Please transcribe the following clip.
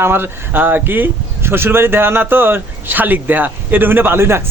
আমার কি শ্বশুর বাড়ি দেহা না তো শালিক দেহা, এটা শুনে ভালোই লাগছে।